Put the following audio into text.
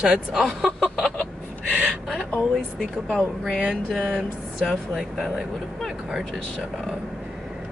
Shuts off. I always think about random stuff like that. Like, what if my car just shut off?